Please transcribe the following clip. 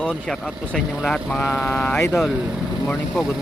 Shout out po sa inyong lahat mga idol. Good morning po. Good.